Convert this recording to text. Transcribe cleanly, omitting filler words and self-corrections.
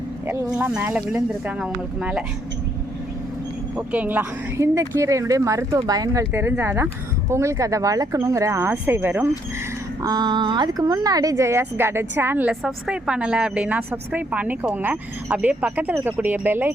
எல்லாம் மேலே விழுந்திருக்காங்க அவங்களுக்கு மேலே. ஓகேங்களா? இந்த கீரையினுடைய மருத்துவ பயன்கள் தெரிஞ்சாதான் உங்களுக்கு அதை வளர்க்கணுங்கிற ஆசை வரும். அதுக்கு முன்னாடி ஜெயாஸ் கார்டன் சேனலை சப்ஸ்கிரைப் பண்ணலை அப்படின்னா சப்ஸ்கிரைப் பண்ணிக்கோங்க. அப்படியே பக்கத்தில் இருக்கக்கூடிய பெல்.